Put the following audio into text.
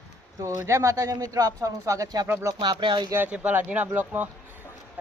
તો જય માતાજી મિત્રો, આપ સૌનું સ્વાગત છે આપણા બ્લોકમાં. આપણે આવી ગયા છે બાલાજીના બ્લોકમાં.